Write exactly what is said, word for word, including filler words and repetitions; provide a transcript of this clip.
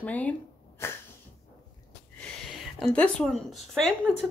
Man. And this one's family.